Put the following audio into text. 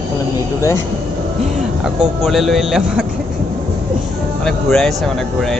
মৃদুলে আকৌ ওপৰলৈ লৈ আনিলে আমাক, মানে ঘূৰাইছে, মানে ঘূৰাইছে।